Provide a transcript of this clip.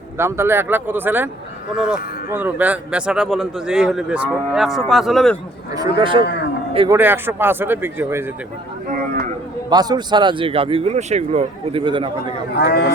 দাম তাহলে 1 লাখ কত ছিলেন? 15। 15। বেচাটা বলেন তো যে এই হলে বেচবো। 105 হলে বেচবো। সুদর্শক, এই গোড়ে 105 হলে বিক্রি হয়ে যেতে পারে। বাছুর ছাড়া যে গাভীগুলো সেগুলো প্রতিবেদন আপনাদেরকে আমরা দেখাবো।